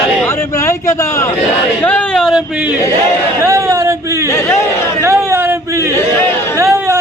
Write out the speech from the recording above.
RMP ఐక్యత! జై RMP, జై ఆర్ఎంపీ, జై ఆర్ఎంపీ, జై.